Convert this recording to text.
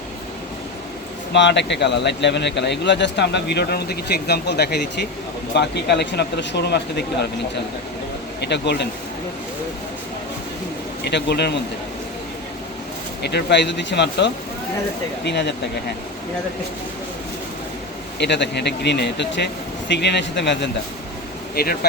Smart একটা colour, light লেভেলের colour. এগুলো জাস্ট আমরা ভিডিওটার মধ্যে কিছু এক্সাম্পল দেখাই দিচ্ছি, বাকি কালেকশন আপনারা শোরুম আসলে দেখতে পারবেন ইনশাল্লাহ। এটা গোল্ডেন, এটা গোল্ডের মধ্যে। এটার প্রাইসও দিচ্ছি মাত্র 3000 টাকা। 3000 টাকা, হ্যাঁ। 3000 টাকা। এটা দেখেন, এটা গ্রিনে, এটা হচ্ছে সি গ্রিনের সাথে ম্যাজেন্ডা। এটার।